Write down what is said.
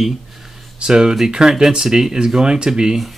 So the current density is going to be